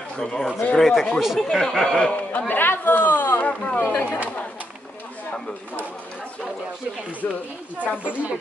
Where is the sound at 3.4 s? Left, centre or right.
Left.